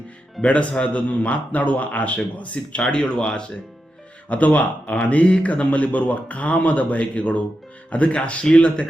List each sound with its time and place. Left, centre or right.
0.4 s a man's voice: left
2.8 s speech: left
4.3 s a man's voice: left